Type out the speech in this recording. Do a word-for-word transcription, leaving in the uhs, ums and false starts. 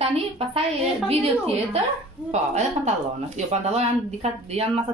Tani pastaj Edhe video pantallona. Tjetër, po, edhe pantallonat. Jo, pantallonat janë dika janë masa.